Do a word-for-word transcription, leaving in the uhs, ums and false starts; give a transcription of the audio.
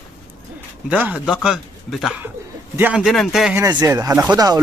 ده الدكر بتاعها. دي عندنا انتهى هنا زيادة، هناخدها.